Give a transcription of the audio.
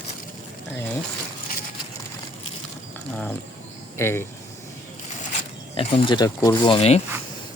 এই এখন যেটা করব আমি,